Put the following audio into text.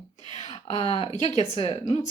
Як я це? Ну,